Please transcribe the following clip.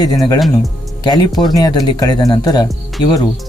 ದಿನಗಳನ್ನು ಕ್ಯಾಲಿಫೋರ್ನಿಯಾದಲ್ಲಿ ಕಳೆದ ನಂತರ ಇವರು.